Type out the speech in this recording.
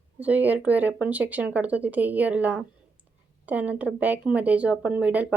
जो year to year आपण section काढतो तिथे इयरला, त्यानंतर बॅकमध्ये जो आपण मिडल.